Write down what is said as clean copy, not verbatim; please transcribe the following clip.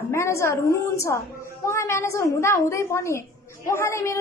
Manager हुनुहुन्छ। उहाँ manager हुँदा हुँदै पनि उहाँले मेरो।